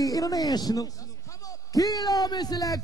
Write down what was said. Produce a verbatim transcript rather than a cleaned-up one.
International. Kilo me select.